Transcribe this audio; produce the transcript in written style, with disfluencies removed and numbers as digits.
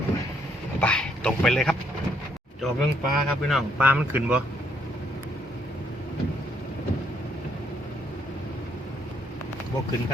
ไปตรงไปเลยครับ จอบเรื่องปลาครับพี่น้องปลามันขึ้นบ่ บ่ขึ้นครับ